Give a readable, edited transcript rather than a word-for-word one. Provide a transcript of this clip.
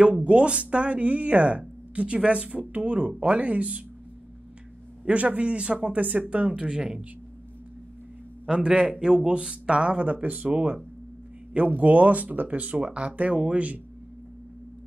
Eu gostaria que tivesse futuro. Olha isso. Eu já vi isso acontecer tanto, gente. André, eu gostava da pessoa. Eu gosto da pessoa até hoje.